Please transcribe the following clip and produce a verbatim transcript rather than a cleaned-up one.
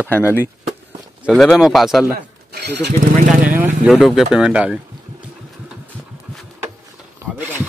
Finally चल रहे मैं पार्सल। यूट्यूब के पेमेंट आ जाने। यूट्यूब के पेमेंट आ गए।